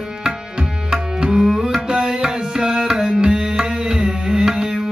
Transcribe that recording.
बुद्धया शरणय्।